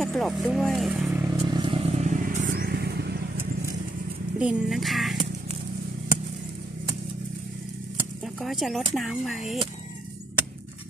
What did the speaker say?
กลบด้วย ดินนะคะ แล้วก็จะรดน้ำไว้